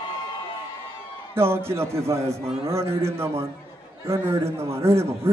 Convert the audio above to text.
Don't kill up your vibes, man. Run with him, no, man. Run with him, no, man. Run him up.